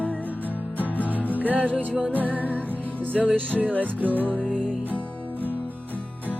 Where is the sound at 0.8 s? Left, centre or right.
Left.